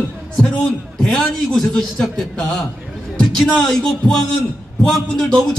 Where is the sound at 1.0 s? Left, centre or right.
Centre.